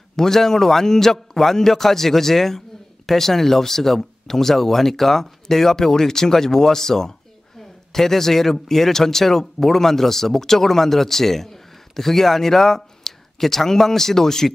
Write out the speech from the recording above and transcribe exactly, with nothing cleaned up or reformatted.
문장으로 완적 완벽하지, 그지? Passionately loves가 동사고 하니까. 근데 요 앞에 우리 지금까지 뭐 왔어? That에서 얘를 얘를 전체로 뭐로 만들었어? 목적어로 만들었지. 근데 그게 아니라 이렇게 장방시도 올 수 있다.